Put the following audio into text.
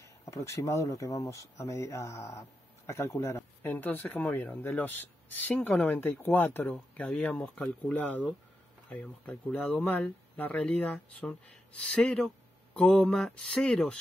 Aproximado lo que vamos a calcular. Entonces, como vieron, de los 5,94 que habíamos calculado mal, la realidad son 0,0.